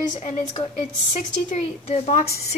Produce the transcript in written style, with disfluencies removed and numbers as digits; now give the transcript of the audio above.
And it's 63, the box is